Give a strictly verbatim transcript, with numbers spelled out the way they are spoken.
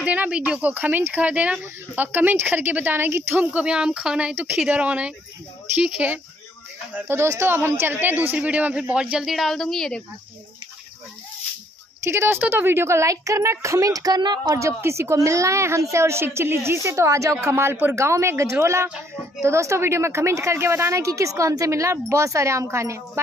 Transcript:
देना, वीडियो को कमेंट कर देना और कमेंट करके बताना कि तुमको भी आम खाना है तो किधर आना है, ठीक है। तो दोस्तों अब हम चलते हैं, दूसरी वीडियो में फिर बहुत जल्दी डाल दूंगी, ये देखो। ठीक है दोस्तों, तो वीडियो को लाइक करना, कमेंट करना और जब किसी को मिलना है हमसे और शेख चिल्ली जी से तो आ जाओ कमालपुर गांव में गजरोला। तो दोस्तों वीडियो में कमेंट करके बताना कि किसको हमसे मिलना, बहुत सारे आम खाने।